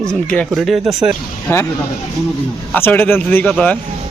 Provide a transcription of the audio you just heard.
ওজন কি অ্যাকুরেটই হইতেছে? হ্যাঁ, আচ্ছা ওইটা দেন তো দেখি কত হয়।